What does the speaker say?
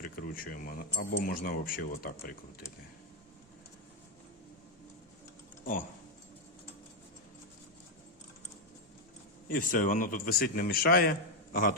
Прикручуємо. Або можна взагалі отак прикрутити. О. І все, і воно тут висить, не мішає. Ага.